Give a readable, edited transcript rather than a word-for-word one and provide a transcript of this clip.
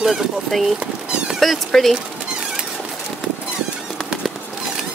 Political thingy. But it's pretty.